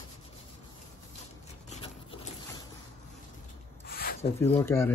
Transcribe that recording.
So if you look at it,